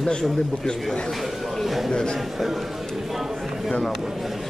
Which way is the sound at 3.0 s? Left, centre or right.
Centre.